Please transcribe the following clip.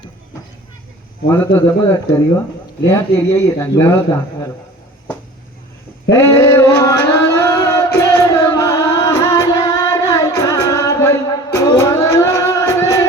મને તો જબરદસ્ત કરી હો. લે આ તેડી આવીએ તાન. લેવડો તા. હે ઓણલા તેડવા હાલ્યા રાયકા ભાઈ, ઓણલા.